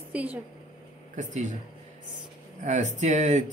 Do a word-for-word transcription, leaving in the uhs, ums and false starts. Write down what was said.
Castilla. Castilla.